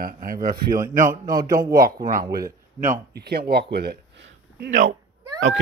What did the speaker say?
I have a feeling. No, no, don't walk around with it. No, you can't walk with it. No.